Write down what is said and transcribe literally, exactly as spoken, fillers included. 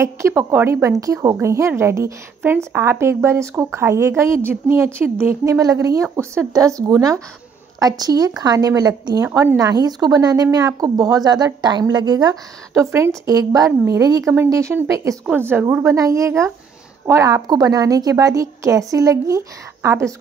Egg की पकौड़ी बनके हो गई है रेडी। फ्रेंड्स, आप एक बार इसको खाइएगा, ये जितनी अच्छी देखने में लग रही है उससे दस गुना अच्छी ये खाने में लगती हैं और ना ही इसको बनाने में आपको बहुत ज़्यादा टाइम लगेगा। तो फ्रेंड्स, एक बार मेरे रिकमेंडेशन पे इसको ज़रूर बनाइएगा और आपको बनाने के बाद ये कैसी लगी आप इसको।